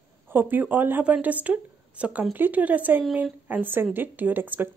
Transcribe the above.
Hope you all have understood. So complete your assignment and send it to your respective.